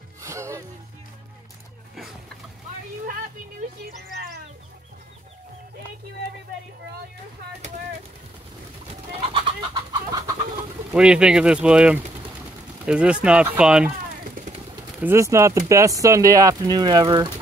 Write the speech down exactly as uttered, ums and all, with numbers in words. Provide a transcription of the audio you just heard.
Are you happy Nushi they're out? Thank you everybody for all your hard work. What do you think of this, William? Is this not fun? Is this not the best Sunday afternoon ever?